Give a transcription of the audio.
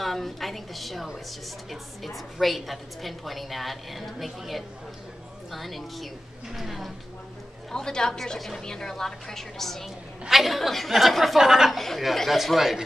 I think the show is just, it's great that it's pinpointing that and making it fun and cute. All the doctors are going to be under a lot of pressure to sing. I know, to perform. Yeah, that's right.